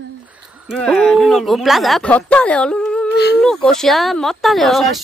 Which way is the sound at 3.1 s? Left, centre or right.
Left.